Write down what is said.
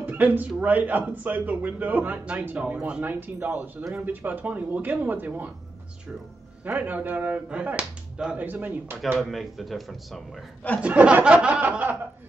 Ben's right outside the window. Not 19. We want $19. So they're gonna bitch about 20. We'll give them what they want. It's true. All right, now go back. Done. Exit menu. I gotta make the difference somewhere.